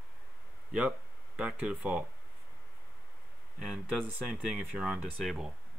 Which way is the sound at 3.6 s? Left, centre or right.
Centre.